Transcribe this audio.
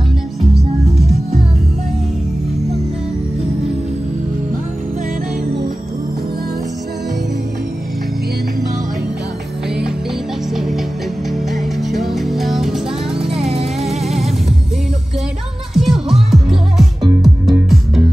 Đẹp dịu dàng như làn mây mang về đây mùa thu lá rơi đầy, khiến bao anh cà phê tí tách rơi từng ngày trông ngóng dáng em, vì nụ cười đó ngỡ như hoa cười.